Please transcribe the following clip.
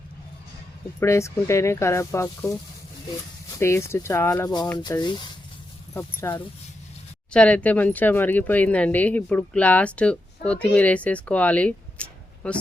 ఇప్పుడు వేసుకుంటేనే కరివేపాకు టేస్ట్ చాలా బాగుంటుంది. పప్పుచారు చారు అయితే మంచిగా మరిగిపోయిందండి. ఇప్పుడు లాస్ట్ కొత్తిమీర వేసేసుకోవాలి.